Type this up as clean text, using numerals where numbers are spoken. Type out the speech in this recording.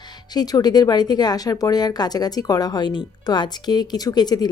সেই ছোটিদের বাড়ি থেকে আসার পরে আর কাছাকাছি করা হয়নি, তো আজকে কিছু কেচে দিলাম।